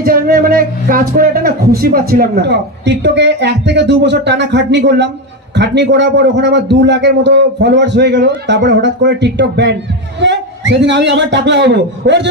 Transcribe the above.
চ্যানেলে মানে কাজ করে একটা না খুশি পাচ্ছিলাম না। টিকটকে 1 থেকে 2 বছর টানা খাটনি করলাম, খাটনি করার পর ওখানে আমার 2 লাখের মতো ফলোয়ার্স হয়ে গেল। তারপরে হঠাৎ করে টিকটক ব্যান্ড। সেদিন আমি আবার টাকলা হবো ওর।